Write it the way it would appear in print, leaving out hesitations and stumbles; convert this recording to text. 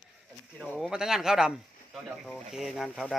โอ้ มาแต่งานขาวดำ โอเค งานขาวด